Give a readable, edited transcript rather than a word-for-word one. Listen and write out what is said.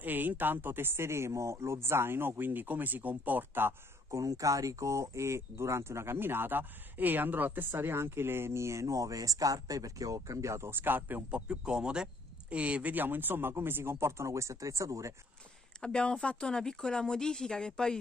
E intanto testeremo lo zaino, quindi come si comporta con un carico e durante una camminata, e andrò a testare anche le mie nuove scarpe, perché ho cambiato scarpe un po' più comode, e vediamo insomma come si comportano queste attrezzature. Abbiamo fatto una piccola modifica che poi vi